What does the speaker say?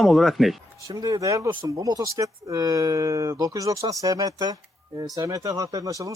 Tam olarak ne? Şimdi değerli dostum, bu motosiklet 990 SMT, SMT harflerinin açılımı.